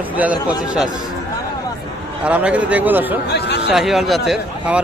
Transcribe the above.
2025 আজ। আর আমরা কিন্তু দেখবো দর্শক শাহিওয়াল জাতের খামার।